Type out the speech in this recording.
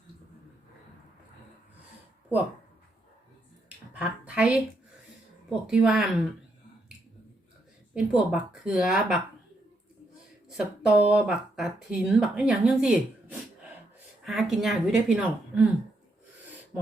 พวก ผักไทย พวกที่ว่า เป็นพวกบักเขือ บักสตอ บักกระถิน บักอิหยังจั่งซี้ หากินยากอยู่เด้พี่น้อง